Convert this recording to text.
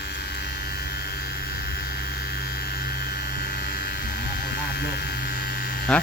เอาด้ามโยก ฮะ